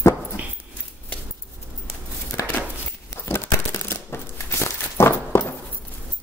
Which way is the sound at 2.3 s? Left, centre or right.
Left.